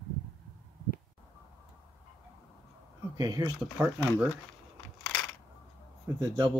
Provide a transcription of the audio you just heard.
Okay, here's the part number for the double